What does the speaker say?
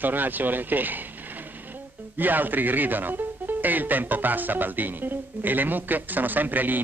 Tornarci volentieri. Gli altri ridono e il tempo passa, Baldini, e le mucche sono sempre lì.